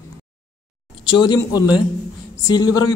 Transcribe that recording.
ചോദ്യം 1. സിൽവർ.